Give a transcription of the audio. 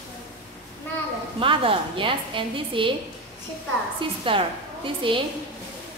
Mother. Mother, yes. And this is? Sister. Sister. This is?